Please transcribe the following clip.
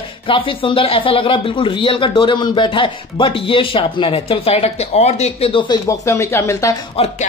काफी सुंदर, ऐसा लग रहा है बिल्कुल रियल का डोरेमोन बैठा है, बट ये शार्पनर है। चलो साइड रखते हैं और देखते हैं दोस्तों इस बॉक्स में हमें क्या मिलता है और।